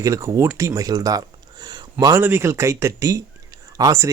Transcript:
ஊட்டி மகிழ்ந்தார். மாணவிகள் கைத்தட்டி ஆசிரியர்.